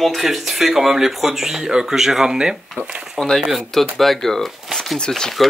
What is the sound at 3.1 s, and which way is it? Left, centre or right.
Speech, centre.